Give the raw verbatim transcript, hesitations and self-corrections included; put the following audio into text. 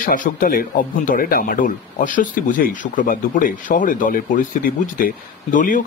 শাসক দলের অভ্যন্তরে ডামাডোল। অস্বস্তি বুঝেই শুক্রবার দুপুরে শহরে দলের পরিস্থিতি বুঝতে দলীয়।